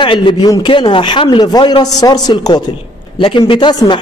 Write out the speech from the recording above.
اللي بيمكنها حمل فيروس سارس القاتل، لكن بتسمح.